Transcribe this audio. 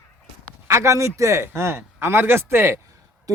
আগামীতে হ্যাঁ। আমার কাছ থেকে।